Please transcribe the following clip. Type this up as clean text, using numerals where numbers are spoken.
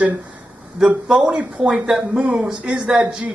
The bony point that moves is that G.